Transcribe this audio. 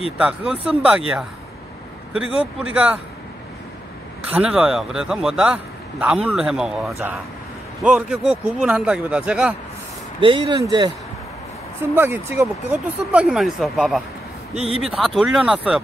있다. 그건 씀바귀야. 그리고 뿌리가 가늘어요. 그래서 뭐다? 나물로 해 먹어. 자, 뭐 그렇게 꼭 구분한다기보다 제가 내일은 이제 씀바귀 찍어볼게요. 그것도 씀바귀만 있어. 봐봐. 이 잎이 다 돌려놨어요.